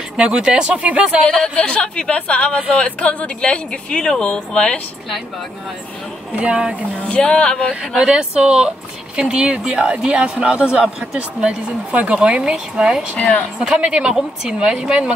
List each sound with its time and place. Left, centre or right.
0.2 s speech: centre
1.2 s speech: centre
6.3 s speech: centre
7.2 s speech: centre
8.0 s speech: centre